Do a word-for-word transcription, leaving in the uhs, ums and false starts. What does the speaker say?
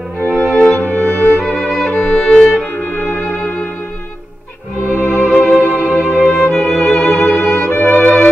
(no speech)